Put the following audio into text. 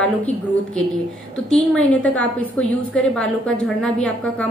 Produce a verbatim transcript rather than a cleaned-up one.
बालों की ग्रोथ के लिए। तो तीन महीने तक आप इसको यूज करें, बालों का झड़ना भी आपका कम।